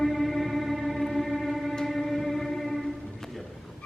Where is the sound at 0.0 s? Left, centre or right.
Centre.